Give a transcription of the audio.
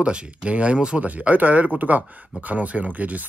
だし、恋愛もそうだし、ありとあらゆることが、可能性の芸術。